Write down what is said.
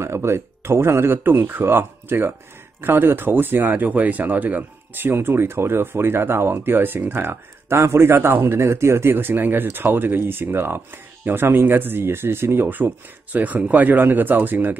不对，头上的这个盾壳啊，这个看到这个头型啊，就会想到这个七龙珠里头这个弗利扎大王第二形态啊。当然，弗利扎大王的那个第二个形态应该是超这个异形的了啊。鸟山明应该自己也是心里有数，所以很快就让这个造型呢。